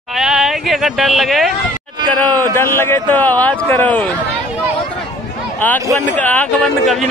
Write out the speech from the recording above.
आया है कि अगर डर लगे करो, डर लगे तो आवाज करो, आंख बंद कभी।